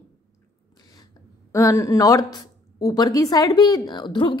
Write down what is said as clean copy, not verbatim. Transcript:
North ऊपर की side भी, ध्रुव।